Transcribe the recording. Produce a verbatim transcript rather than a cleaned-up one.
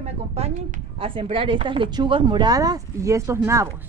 Me acompañen a sembrar estas lechugas moradas y estos nabos.